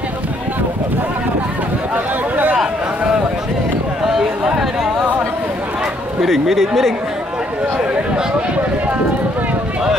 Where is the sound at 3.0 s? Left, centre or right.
Right.